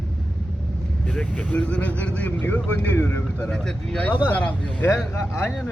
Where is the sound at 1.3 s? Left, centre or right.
Left.